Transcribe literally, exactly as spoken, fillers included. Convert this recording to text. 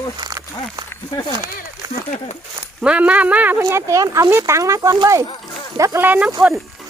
มามามาพ่อใหญ่เต็มเอามีตังมาก่อนเลยเดี๋ยวก็แลนน้ำก้น